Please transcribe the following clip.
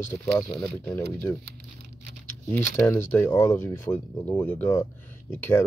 Us to prosper in everything that we do. Ye stand this day, all of you, before the Lord your God, your cattle.